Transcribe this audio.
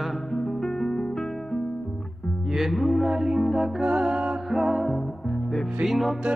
Y en una linda caja de fino.